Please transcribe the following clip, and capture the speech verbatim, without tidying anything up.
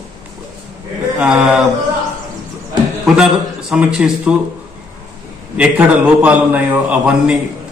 ఆ, పునర్ సమీక్షిస్తూ ఎక్కడ లోపాలు ఉన్నాయో అవన్నీ.